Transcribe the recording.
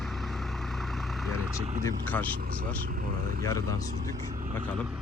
Yer edecek. Bir de karşımız var. Orada yarıdan sürdük. Bakalım.